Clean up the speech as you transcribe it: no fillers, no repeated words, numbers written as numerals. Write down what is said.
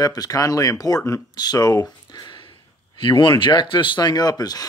Step is kindly important, so you want to jack this thing up as